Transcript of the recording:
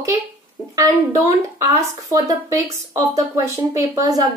Okay, and don't ask for the pics of the question papers.